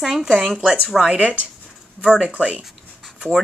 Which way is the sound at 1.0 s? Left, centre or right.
Right.